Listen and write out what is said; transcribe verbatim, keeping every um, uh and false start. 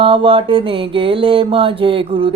वाटेने गेले माझे गुरु.